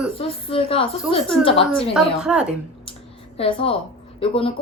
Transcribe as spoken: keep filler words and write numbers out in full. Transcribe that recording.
소스가 소스, 진짜 맛집이네요. 따로 팔아야 됨. 그래서 요거는 꼭.